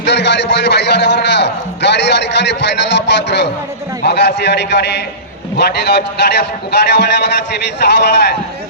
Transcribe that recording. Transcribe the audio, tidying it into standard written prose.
सुंदर गाडी पळली भैया, गाडी या ठिकाणी फायनलला पात्र. मगाशी या ठिकाणी वाटेगाव गाड्या गाड्या वळल्या बघा, सेमी 6 वळाय.